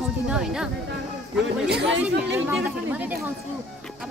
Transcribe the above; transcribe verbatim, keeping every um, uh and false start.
देखाउँदिनँ होइन, भोलि पर्सि आउँदाखेरि मात्रै देखाउँछु। अब।